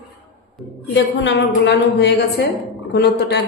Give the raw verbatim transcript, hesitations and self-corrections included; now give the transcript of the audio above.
দেখুন আমার গোলানো হয়ে গেছে, ঘনত্বটা।